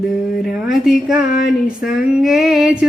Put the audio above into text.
રાધિકાની સંગે.